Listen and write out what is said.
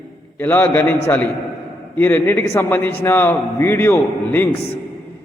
ఎలా గణించాలి, ఈ రెండింటికి సంబంధించిన వీడియో లింక్స్.